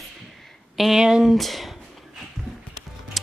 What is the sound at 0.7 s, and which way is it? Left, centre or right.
Speech, centre.